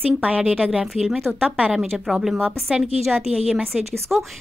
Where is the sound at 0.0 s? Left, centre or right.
Right.